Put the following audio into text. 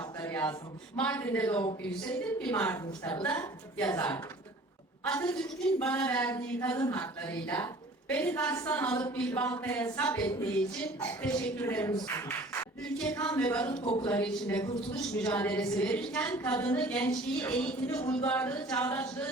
Kitapları yazdım. Mardin'de doğup büyüseydim bir Mardin kitabı da yazardım. Atatürk'ün bana verdiği kadın haklarıyla beni Kars'tan alıp bir baltaya sap ettiği için teşekkürlerimi sunuyorum. Ülke kan ve barut kokuları içinde kurtuluş mücadelesi verirken kadını, gençliği, eğitimi, uygarlığı, çağdaşlığı